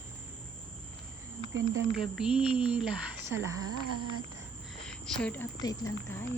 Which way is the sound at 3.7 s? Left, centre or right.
Right.